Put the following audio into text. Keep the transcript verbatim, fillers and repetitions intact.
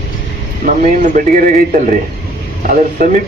ನಮ್ಮ ಏನು ಬೆಟಗೇರಿಯಾಗ ಐತಲ್ರಿ, ಅದ್ರ ಸಮೀಪ.